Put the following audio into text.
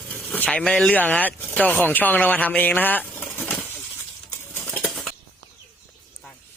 ใช้ไม่ได้เรื่องฮะ เจ้าของช่องเรามาทำเองนะฮะ